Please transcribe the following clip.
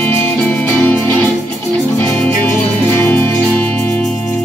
(no speech)